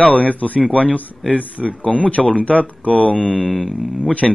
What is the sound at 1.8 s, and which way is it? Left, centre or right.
Speech, left.